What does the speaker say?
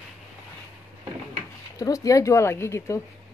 Terus dia jual lagi gitu.